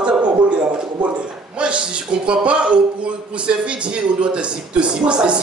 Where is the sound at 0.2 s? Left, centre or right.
Right.